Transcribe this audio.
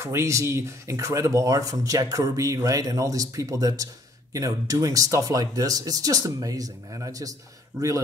Crazy, incredible art from Jack Kirby, right? And all these people that, you know, doing stuff like this. It's just amazing, man. I just really